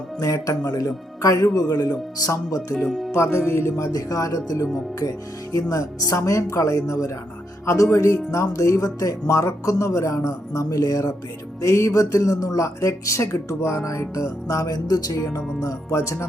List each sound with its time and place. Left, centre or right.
0.2 s speech: left
2.8 s speech: centre
3.1 s speech: left
4.6 s speech: left
14.4 s music: left
15.1 s speech: left
15.4 s speech: centre
15.9 s speech: left